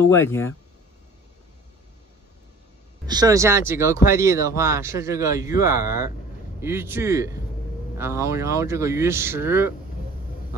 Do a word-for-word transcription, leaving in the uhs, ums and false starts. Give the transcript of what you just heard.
多块钱。剩下几个快递的话是这个鱼饵、渔具，然后然后这个鱼食。